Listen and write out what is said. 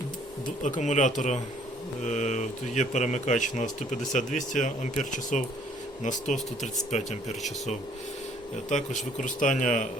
Акумулятора є перемикач на 150-200 ампер часов, на 100-135 ампер часов. Також використання.